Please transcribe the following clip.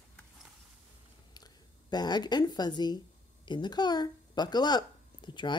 Bag and Fuzzy in the car. Buckle up. The drive.